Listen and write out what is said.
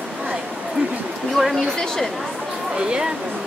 Hi. You are a musician. Yeah.